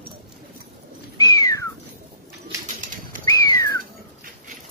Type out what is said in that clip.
(no speech)